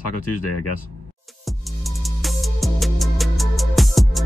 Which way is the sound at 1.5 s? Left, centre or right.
Centre.